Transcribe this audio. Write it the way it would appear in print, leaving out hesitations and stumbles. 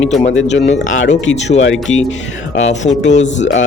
আমি তোমাদের জন্য আরও কিছু আর কি ফটোজ।